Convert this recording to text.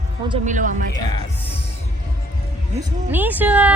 હું જમી લઉં આમાં. નિશુ.